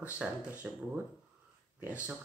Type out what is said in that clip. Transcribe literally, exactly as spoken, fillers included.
Perusahaan tersebut. Keesok.